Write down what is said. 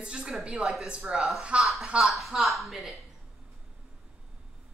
It's just gonna be like this for a hot, hot, hot minute.